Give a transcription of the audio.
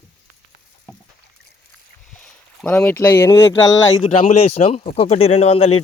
మనం ఇట్లా 8 ఎకరాలలో 5 డ్రమ్ములు వేసినాం, ఒక్కొక్కటి 200 లీటర్లు.